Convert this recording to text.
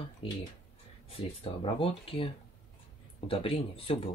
и средства обработки, удобрения, все было.